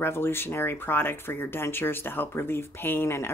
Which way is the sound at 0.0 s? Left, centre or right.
Left.